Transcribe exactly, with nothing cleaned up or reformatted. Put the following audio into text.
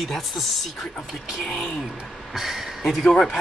That's the secret of the game. And if you go right past